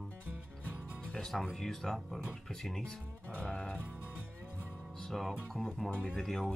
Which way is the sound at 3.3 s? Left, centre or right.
Left.